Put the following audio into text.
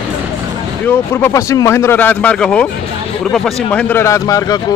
यो पूर्व पश्चिम महेन्द्र राजमार्ग हो। पूर्व पश्चिम महेन्द्र राजमार्गको।